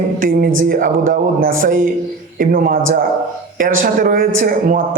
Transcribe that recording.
তিরমিজি, আবু দাউদ, নাসাই, ইবনু মাজাহ। এর সাথে রয়েছে মুয়াত্তা।